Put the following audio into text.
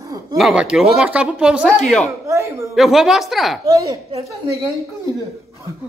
Não, Vaqueiro, eu vou mostrar pro povo isso aqui, ó. Eu vou mostrar. Olha, ela tá negando comida.